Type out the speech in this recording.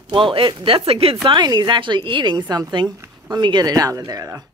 Well, that's a good sign he's actually eating something. Let me get it out of there, though.